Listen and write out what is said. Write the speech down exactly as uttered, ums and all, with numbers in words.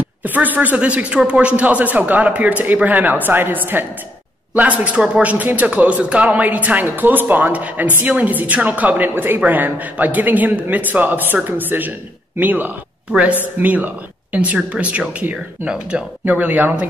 The first verse of this week's Torah portion tells us how God appeared to Abraham outside his tent. Last week's Torah portion came to a close with God Almighty tying a close bond and sealing his eternal covenant with Abraham by giving him the mitzvah of circumcision. Milah. Bris Milah. Insert bris joke here. No, don't. No, really, I don't think